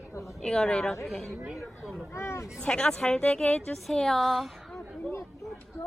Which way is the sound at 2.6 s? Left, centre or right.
Centre.